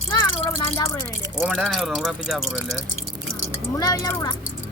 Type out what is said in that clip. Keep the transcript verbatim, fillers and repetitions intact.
நான் உரப்பு நான் சாப்பிடுறேன். ஓமண்டா தானே ஒரு உரப்பி சாப்பிட்றோம் இல்லை. முன்னே கூட.